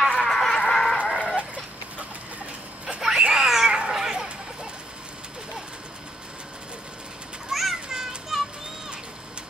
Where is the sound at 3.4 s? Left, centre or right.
Centre.